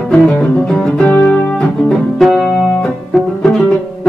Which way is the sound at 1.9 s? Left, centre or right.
Centre.